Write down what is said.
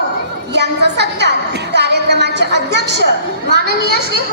यांचा सत्कार कार्यक्रमाचे अध्यक्ष माननीय श्री.